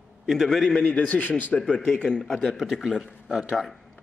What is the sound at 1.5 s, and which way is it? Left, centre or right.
Speech, centre.